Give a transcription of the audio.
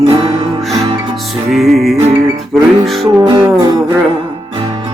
Наш світ прийшла гра.